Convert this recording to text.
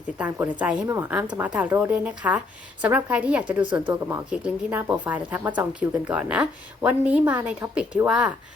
ติดตามกดหัวใจให้แม่หมออ้ำธรรมทาโร่ด้วยนะคะสำหรับใครที่อยากจะดูส่วนตัวกับหมอคลิกลิงก์ที่หน้าโปรไฟล์และทักมาจองคิวกันก่อนนะ วันนี้มาใน topic ที่ว่า